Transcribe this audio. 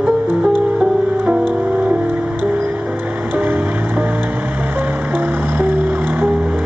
(no speech)